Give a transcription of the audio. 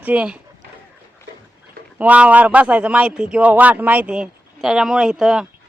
वावर बसायचं माहिती किंवा वाट माहिती, त्याच्यामुळे इथं.